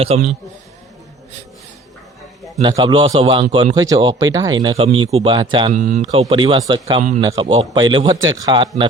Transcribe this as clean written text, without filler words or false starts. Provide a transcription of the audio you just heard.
นะครับนี่ นะครับรอสว่างก่อนค่อยจะออกไปได้นะครับ มีครูบาอาจารย์เข้าปริวาสกรรมนะครับ ออกไปแล้ววัดจะขาดนะ